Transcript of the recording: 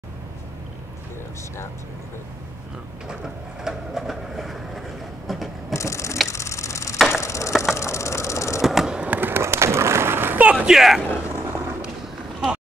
You know, snaps or anything. No. Fuck yeah!